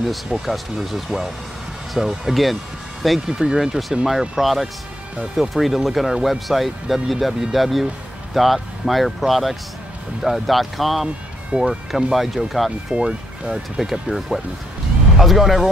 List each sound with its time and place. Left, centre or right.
0.0 s speech: centre
11.5 s speech: right
11.9 s speech: centre